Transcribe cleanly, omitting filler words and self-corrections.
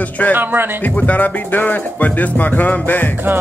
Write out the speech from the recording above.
Track. I'm running. People thought I'd be done, but this my comeback.